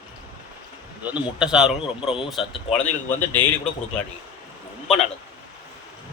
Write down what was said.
இது வந்து முட்டை சாப்பிட்றவங்களுக்கு ரொம்ப ரொம்ப சத்து. குழந்தைகளுக்கு வந்து டெய்லி கூட கொடுக்கலாம் நீங்கள், ரொம்ப நல்லது.